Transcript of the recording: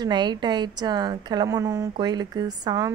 Night ஆயிடுச்சா, கிளம்பணும் கோயிலுக்கு. சாமி.